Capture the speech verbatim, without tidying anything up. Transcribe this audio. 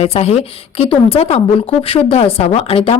आहे की तुमचा तांबूल खूप शुद्ध असावं आणि त्या.